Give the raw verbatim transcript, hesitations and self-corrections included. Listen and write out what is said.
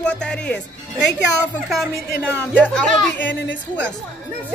What that is. Thank y'all for coming, and um, I will be ending this. Who else?